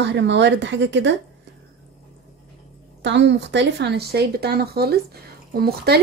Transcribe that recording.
موارد حاجة كده. طعمه مختلف عن الشاي بتاعنا خالص، ومختلف.